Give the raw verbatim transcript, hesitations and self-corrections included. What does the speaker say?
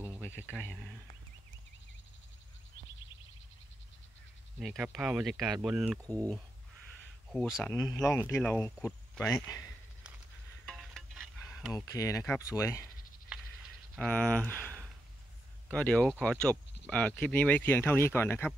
ไปใกล้ๆนะ นี่ครับภาพบรรยากาศบนคู คูสันล่องที่เราขุดไว้ โอเคนะครับสวย ก็เดี๋ยวขอจบคลิปนี้ไว้เพียงเท่านี้ก่อนนะครับ